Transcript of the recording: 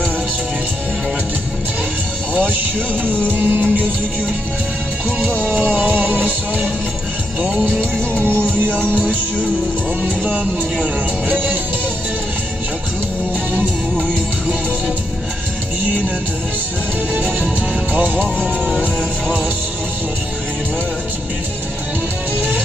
Bilmedi. Aşığın gözü kör, kulağı sağır, doğruyu yanlışı ondan görmedi. Yakıldı, yıkıldı, yine de sevdi ama vefasızlar kıymet bilmedi.